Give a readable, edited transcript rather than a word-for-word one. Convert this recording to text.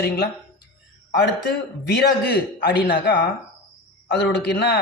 சரிங்களா? அடுத்து விறகு அப்படின்னாக்கா அதோட என்ன?